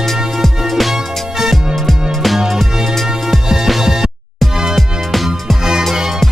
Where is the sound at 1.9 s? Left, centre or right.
Centre.